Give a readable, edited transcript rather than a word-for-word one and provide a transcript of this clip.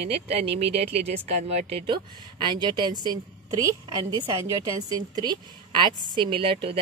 Minute, and immediately it is converted to angiotensin 3, and this angiotensin 3 acts similar to the